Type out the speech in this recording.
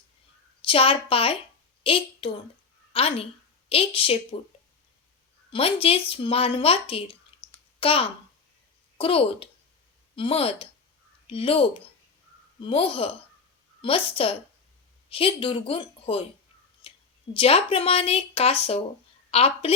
चार पाय, एक तोंड आणि एक शेपूट. म्हणजेच मानवातील काम, क्रोध, मद, लोभ, मोह, मत्सर हे दुर्गुण होय. ज्याप्रमाणे कासव आपले.